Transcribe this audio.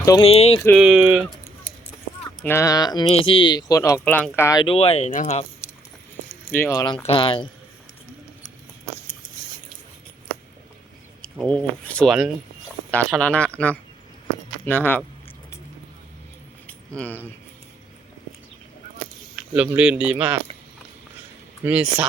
ตรงนี้คือนะฮะ มีที่คนออกกำลังกายด้วยนะครับ วิ่งออกกำลังกาย โอ้ สวนสาธารณะเนาะ นะครับ ร่มรื่นดีมาก มีสระ